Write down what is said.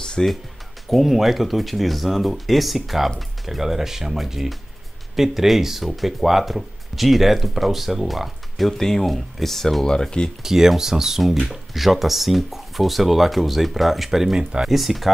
Você como é que eu estou utilizando esse cabo, que a galera chama de P3 ou P4, direto para o celular. Eu tenho esse celular aqui, que é um Samsung J5, foi o celular que eu usei para experimentar. Esse cabo